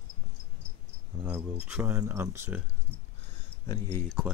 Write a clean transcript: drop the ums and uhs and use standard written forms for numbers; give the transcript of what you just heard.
And I will try and answer any of your questions.